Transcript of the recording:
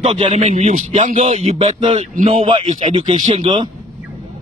Talk gentlemen, you younger, you better know what is education, girl.